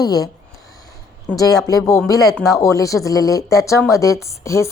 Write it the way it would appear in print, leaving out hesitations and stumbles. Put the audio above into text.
नाही आहे. जे आपले बोंबील आहेत ना ओले शिजलेले, त्याच्यामध्येच हे.